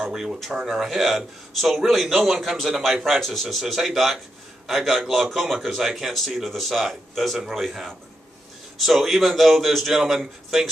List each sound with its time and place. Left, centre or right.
0.1 s a man's voice: centre